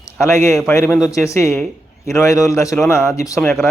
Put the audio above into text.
అలాగే పైరు మీద వచ్చేసి 25 రోజుల దశలోన జిప్సం ఎకరా.